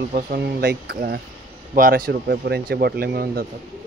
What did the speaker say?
पासून लाईक 1200 रुपयापर्यंतचे बॉटले मिळून जातात.